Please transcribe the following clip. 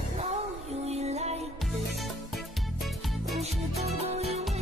No, you ain't like this.